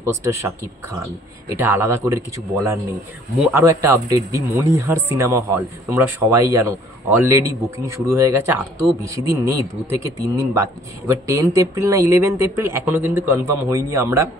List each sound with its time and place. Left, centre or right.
0.0 s speech: centre
1.5 s speech: centre